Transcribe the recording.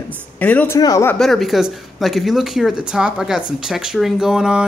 And it'll turn out a lot better because, like, if you look here at the top, I got some texturing going on.